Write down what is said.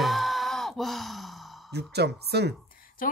와. 6점 승.